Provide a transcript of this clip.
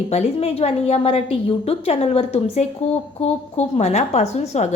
दीपालीज मेजवानी या मराठी यूट्यूब चॅनलवर तुमचे खूप खूप खूप मनापासून स्वागत.